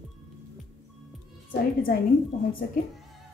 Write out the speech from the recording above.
सारी डिज़ाइनिंग पहुंच सके।